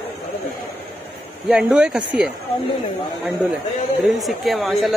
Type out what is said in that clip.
ये अंडू है, खस्सी है? अंडुल है। ड्रिल सिक्के माशाल्लाह।